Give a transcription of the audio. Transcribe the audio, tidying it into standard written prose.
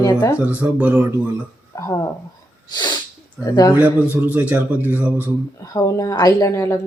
आता जरासं बरं वाटू आलं. हा. आणि गोळ्या पण सुरूच आहे 4-5 दिवसापासून. हो ना, आईला न्यावं लागलं.